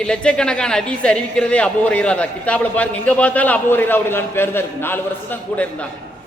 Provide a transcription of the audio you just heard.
லட்சக்கணக்கான ஹதீஸ் அறிவிக்கிறதே அபூ ஹுரைரா தான். கிதாபுல பாருங்க, எங்க பார்த்தாலும் அபூ ஹுரைராவுடைய பேர் தான் இருக்கு. 4 வருஷம் தான் கூட இருந்தாங்க.